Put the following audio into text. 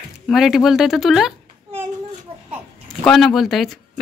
मराठी बोलता येतं तुला? कोणा बोलता येत?